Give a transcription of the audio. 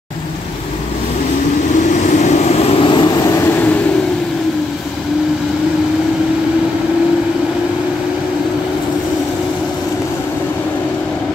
(no speech)